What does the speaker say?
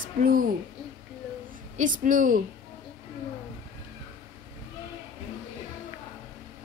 Blue. It's blue.